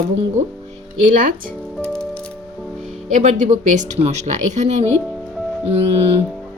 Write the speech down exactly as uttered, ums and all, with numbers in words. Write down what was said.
লবঙ্গ, এলাচ। এবার দিব পেস্ট মশলা। এখানে আমি।